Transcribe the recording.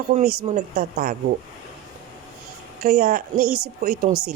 Ako mismo nagtatago. Kaya naisip ko itong si